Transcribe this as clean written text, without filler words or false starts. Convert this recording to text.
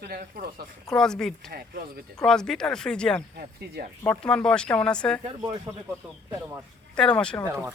Cross আছে। ক্রসবিট। হ্যাঁ, cross বিটের। ক্রসবিট আর ফ্রিজিয়ান। হ্যাঁ, ফ্রিজিয়ান। বর্তমান বয়স কেমন আছে? এটার বয়স হবে কত, 13 মাস। 13 মাসের মতো। মাস।